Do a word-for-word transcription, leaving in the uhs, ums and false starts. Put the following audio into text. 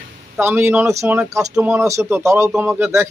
তা আমি অনেক সময় অনেক কাস্টমার আসে, তো তারাও তো আমাকে দেখে।